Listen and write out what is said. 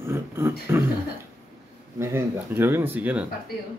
Me venga. Creo que ni siquiera. Partido.